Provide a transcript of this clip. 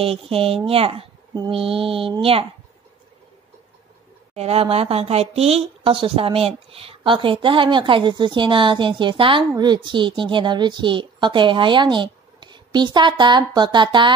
K-nya minyak。来，我们来翻开第23面。OK，在还没有开始之前呢，先写上日期，今天的日期。OK，还要你 pisahkan perkataan。